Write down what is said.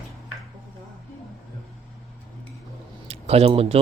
가장 먼저